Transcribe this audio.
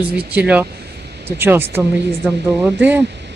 Звідтіля, то часто ми їздимо до води.